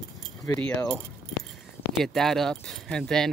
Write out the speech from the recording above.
video. Get that up, and then